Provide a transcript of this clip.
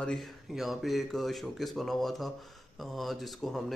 हमारी यहाँ पे एक शोकेस बना हुआ था जिसको हमने।